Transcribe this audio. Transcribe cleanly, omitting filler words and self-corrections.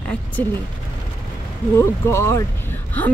Actually. Oh God.